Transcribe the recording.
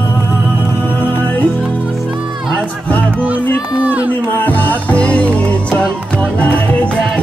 আজ ফাগুনি পূর্ণিমা রাতে চল পলায় যাই।